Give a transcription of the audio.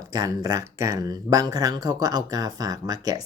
กันรักกัน บางครั้งเขาก็เอากาฝากมาแกะ